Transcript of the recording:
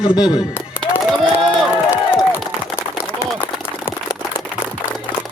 Werbowy.